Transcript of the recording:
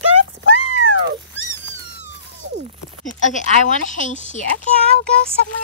Go explore! Okay, I want to hang here. Okay, I'll go somewhere.